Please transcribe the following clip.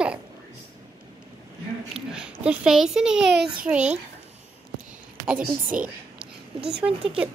The face and hair is free, as you can see. You just want to get